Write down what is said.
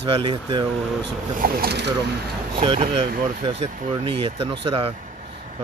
Besvärligheter och så katastrofer för dem söderöver, vad det för jag sett på nyheterna och sådär.